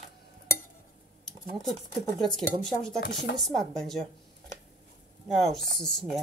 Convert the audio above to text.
No to typu greckiego. Myślałam, że taki silny smak będzie. Ja już nie.